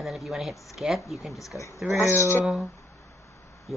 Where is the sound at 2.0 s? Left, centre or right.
Left.